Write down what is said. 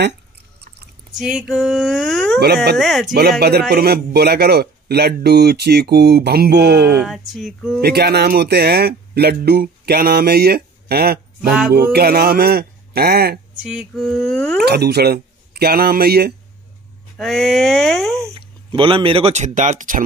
चीकू। बोलो बोलो बदरपुर में बोला करो लड्डू चीकू भम्बो। चीकू। ये क्या नाम होते हैं? लड्डू क्या नाम है ये? हैं? भम्बो क्या नाम है? हैं? चीकू। खदूसड़ क्या नाम है ये? बोला मेरे को सिद्धार्थ शर्मा।